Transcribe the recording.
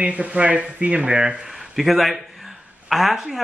Surprised to see him there because I actually have.